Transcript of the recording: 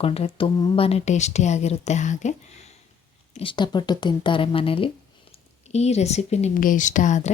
ತುಂಬಾ ಟೇಸ್ಟಿಯಾಗಿರುತ್ತೆ, ಹಾಗೆ ಇಷ್ಟಪಟ್ಟು ತಿಂತಾರೆ ಮನೇಲಿ. ಈ ರೆಸಿಪಿ ನಿಮಗೆ ಇಷ್ಟ ಆದರೆ.